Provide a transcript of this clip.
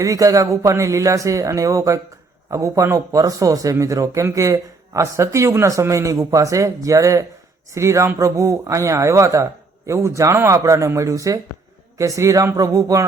એવી કંઈક આ ગુફાની લીલા છે અને એવો કંઈક આ ગુફાનો પરસો છે મિત્રો. કેમ કે આ સતયુગના સમયની ગુફા છે, જ્યારે શ્રી રામ પ્રભુ અહીંયા આવ્યા હતા એવું જાણવા આપણાને મળ્યું છે કે શ્રી રામ પ્રભુ પણ.